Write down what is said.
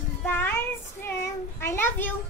Bye, I love you.